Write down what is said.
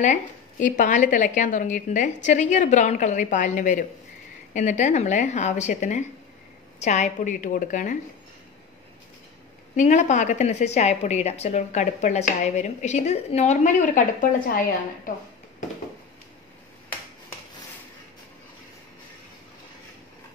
ഈ പാല് തിളയ്ക്കാൻ തുടങ്ങിയിട്ടുണ്ട്. ചെറിയൊരു ബ്രൗൺ കളർ ഈ പാലിന് വരും. എന്നിട്ട് നമ്മൾ ആവശ്യത്തിന് ചായപ്പൊടി ഇട്ട് കൊടുക്കുകയാണ്. നിങ്ങളെ പാകത്തിനനുസരിച്ച് ചായപ്പൊടി ഇടാം. ചിലർക്ക് കടുപ്പുള്ള ചായ വരും. പക്ഷേ ഇത് നോർമലി ഒരു കടുപ്പുള്ള ചായയാണ് കേട്ടോ.